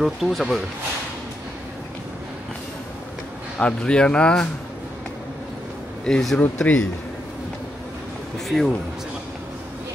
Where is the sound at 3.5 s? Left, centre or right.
Centre.